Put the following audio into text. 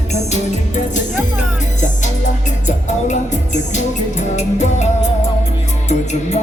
ถ้าตัวยังแน่ใจ จะเอาละจะเอาละจะเข้าไปถามว่า ตัวจะมา